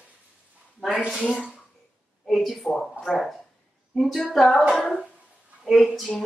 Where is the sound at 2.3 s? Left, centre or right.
Centre.